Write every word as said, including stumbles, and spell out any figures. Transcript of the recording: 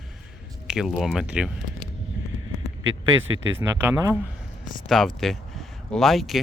кілометрів. Підписуйтесь на канал, ставте лайки.